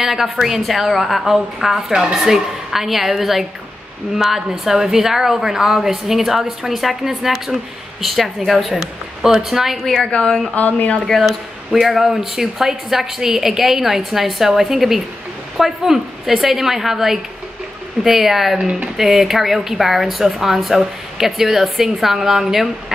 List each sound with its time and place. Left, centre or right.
0.0 s speech: centre
1.9 s a woman's voice: centre
10.1 s speech: centre
10.5 s speech: left
11.2 s a woman's voice: centre